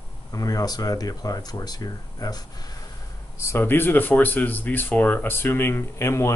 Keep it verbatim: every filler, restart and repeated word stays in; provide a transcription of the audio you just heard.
And let me also add the applied force here, F. So these are the forces, these four, assuming M one.